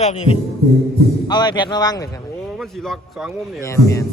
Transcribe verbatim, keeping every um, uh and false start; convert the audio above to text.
แบบนี้ไหม เอาไอแพดมาวางเลยครับ โอ้มันสีล็อกสองมุมเนี่ย แมนแมน.